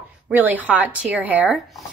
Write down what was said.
really hot to your hair.